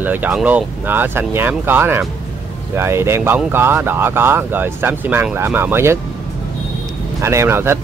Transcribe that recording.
Lựa chọn luôn. Đó, xanh nhám có nè, rồi đen bóng có, đỏ có, rồi xám xi măng là màu mới nhất. Anh em nào thích.